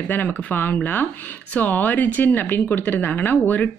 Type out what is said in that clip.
தான் நமக்கு formula. So origin அப்படின்னு கொடுத்துருந்தாங்கன்னா ஒரு